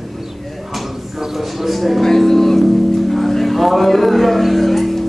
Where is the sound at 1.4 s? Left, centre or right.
Centre.